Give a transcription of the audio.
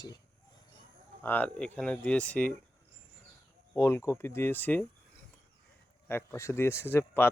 আর এখানে দিয়েছি ওলকপি দিয়েছি, এক পাশে দিয়েছি যে পাত।